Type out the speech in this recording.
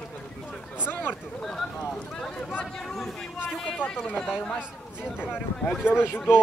Să mor tu. Știu că toată lumea, dar eu mă aștept. Ai cerut și două.